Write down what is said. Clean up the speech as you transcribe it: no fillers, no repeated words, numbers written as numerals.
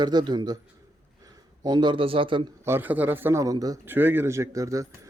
Döndü. Onlar da zaten arka taraftan alındı. Tüye gireceklerdi.